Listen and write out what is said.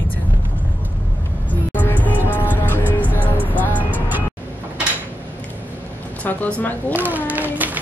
Tacos my boy.